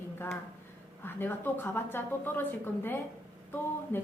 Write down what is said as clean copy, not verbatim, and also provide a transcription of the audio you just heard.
아, 내가 또 가봤자 또 떨어질 건데 또 내가.